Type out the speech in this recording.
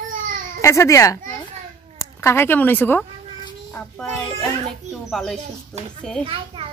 আচ্ছা দিয়া, কাকা কেমন হয়েছে গো? আপা এখন একটু ভালোই সুস্থ হয়েছে।